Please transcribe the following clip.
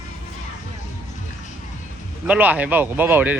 มารอให้เว้าก็บ่เว้าเด้